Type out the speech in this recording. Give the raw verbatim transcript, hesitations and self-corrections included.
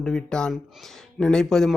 விட்டான். நினைப்பது.